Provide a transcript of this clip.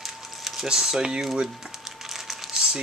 Just so you would see.